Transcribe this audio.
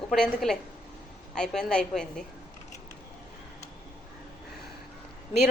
ఇప్పుడు ఎందుకులే, అయిపోయింది అయిపోయింది. మీరు.